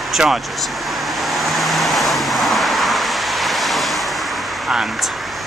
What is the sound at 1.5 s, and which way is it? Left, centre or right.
Vehicle, centre.